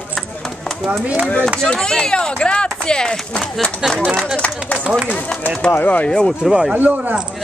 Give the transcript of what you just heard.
Flamini Francesca. Sono io, grazie. Vai, vai, oltre, vai. Allora.